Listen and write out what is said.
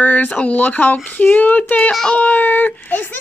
Look how cute they are. Is this